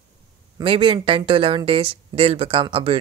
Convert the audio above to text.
Maybe in 10 to 11 days, they'll become a breeding.